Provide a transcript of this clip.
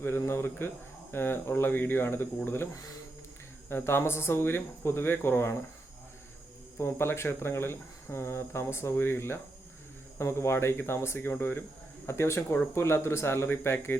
വരുന്നവർക്ക് ഉള്ള വീഡിയോ ആണിത് കൂടുതലും. താമസ സൗകര്യം പൊതുവേ കുറവാണ്. ഇപ്പോൾ പല ക്ഷേത്രങ്ങളിലും താമസ സൗകര്യമില്ല. നമുക്ക് വാടകയ്ക്ക് താമസിക്കേണ്ടി വരും. അത്യാവശ്യം കുഴപ്പമില്ലാത്തൊരു സാലറി പാക്കേജ്.